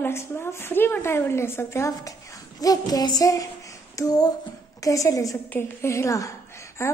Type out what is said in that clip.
Max में आप free में डायमंड ले सकते हैं। आप ये कैसे ले सकते हैं? पहला आप।